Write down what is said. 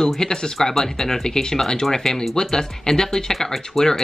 Hit that subscribe button, hit that notification button, join our family with us, and definitely check out our Twitter.